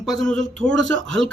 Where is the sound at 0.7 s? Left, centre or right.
Right.